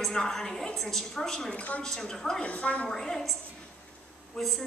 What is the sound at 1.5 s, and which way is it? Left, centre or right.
Speech, left.